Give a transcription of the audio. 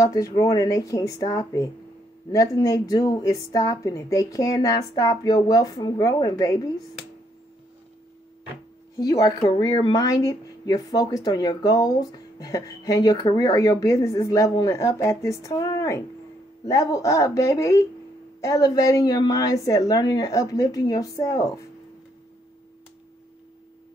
Is growing and they can't stop it. Nothing they do is stopping it. They cannot stop your wealth from growing, babies. You are career minded. You're focused on your goals, and your career or your business is leveling up at this time. Level up, baby. Elevating your mindset, learning and uplifting yourself.